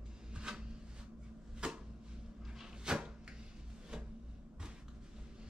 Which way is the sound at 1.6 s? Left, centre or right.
Right.